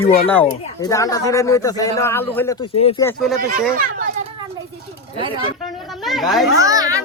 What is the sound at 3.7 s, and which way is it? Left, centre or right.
Speech, right.